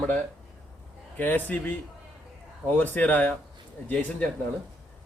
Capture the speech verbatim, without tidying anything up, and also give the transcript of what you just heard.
നമ്മുടെ K S E B ഓവർസിയറായ Jason ചേട്ടനാണ്.